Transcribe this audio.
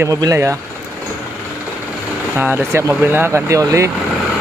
Mobilnya ya. Nah, udah siap mobilnya, ganti oli.